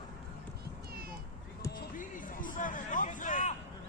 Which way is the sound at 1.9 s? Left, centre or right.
Left.